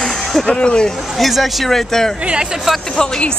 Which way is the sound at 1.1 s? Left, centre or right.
Centre.